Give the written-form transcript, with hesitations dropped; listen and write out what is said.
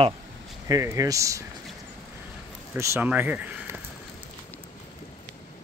Oh, here's some right here.